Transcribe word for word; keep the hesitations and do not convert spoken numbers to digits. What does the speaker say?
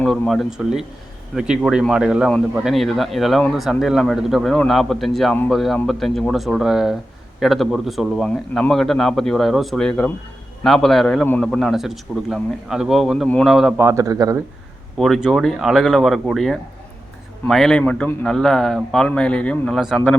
பெங்களூர் மாடுன்னு சொல்லி விற்கக்கூடிய மாடுகள்லாம் வந்து பார்த்திங்கன்னா இதுதான். இதெல்லாம் வந்து சந்தையில் நம்ம எடுத்துகிட்டோம் அப்படின்னா ஒரு நாற்பத்தஞ்சு, ஐம்பது, ஐம்பத்தஞ்சு கூட சொல்கிற இடத்த பொறுத்து சொல்லுவாங்க. நம்மக்கிட்ட நாற்பத்தி ஓராயிரரூவா சொல்லியிருக்கிறோம். நாற்பதாயிரம் ரூபாயில முன்ன பின்ன அனுசரித்து கொடுக்கலாமுங்க. அதுபோக வந்து மூணாவதாக பார்த்துட்டு இருக்கிறது ஒரு ஜோடி அழகில் வரக்கூடிய மயிலை மட்டும் நல்ல பால் மயிலையும் நல்லா சந்தன.